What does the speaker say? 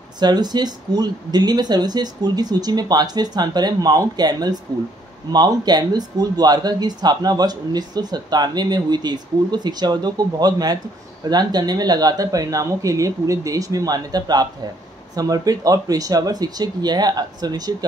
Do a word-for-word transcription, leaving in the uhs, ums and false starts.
सर्वश्रेष्ठ स्कूल दिल्ली में सर्वश्रेष्ठ स्कूल की सूची में पाँचवें स्थान पर है Mount Carmel school. Mount Carmel school Dwarka की स्थापना वर्ष उन्नीस सौ सत्तानवे में हुई थी। स्कूल को शिक्षाविदों को बहुत महत्व प्रदान करने में लगातार परिणामों के लिए पूरे देश में मान्यता प्राप्त है। समर्पित और पेशेवर शिक्षक यह सुनिश्चित।